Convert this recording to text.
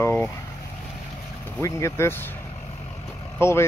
So if we can get this cultivator